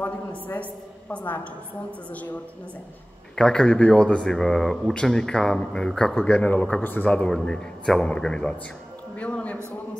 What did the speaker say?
Podigne svest o značaju sunca za život na zemlji. Kakav je bio odaziv učenika, kako je generalno, kako ste zadovoljni celom organizacijom? Bilo nam je apsolutno.